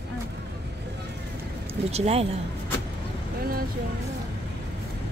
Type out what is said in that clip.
Được chỉ lại là.